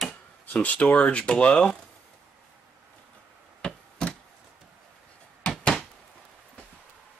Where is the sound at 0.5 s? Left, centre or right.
Left.